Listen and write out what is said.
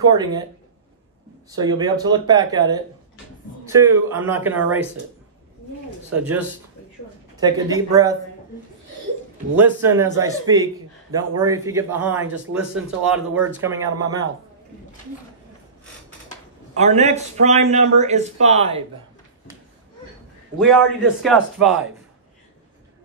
Recording it, so you'll be able to look back at it. Two, I'm not going to erase it. So just take a deep breath. Listen as I speak. Don't worry if you get behind. Just listen to a lot of the words coming out of my mouth. Our next prime number is 5. We already discussed 5.